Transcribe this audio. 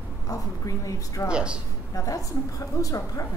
Off of Greenleaves Drive. Yes. Now those are apartments.